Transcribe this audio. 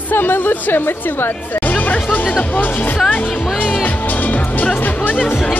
Самая лучшая мотивация. Уже прошло где-то полчаса, и мы просто ходим, сидим.